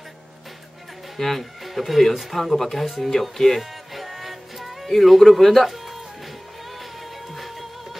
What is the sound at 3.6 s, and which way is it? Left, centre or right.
Music, centre.